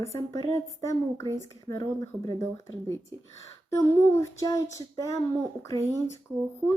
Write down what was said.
Насамперед з теми українських народних обрядових традицій. Тому, вивчаючи тему українського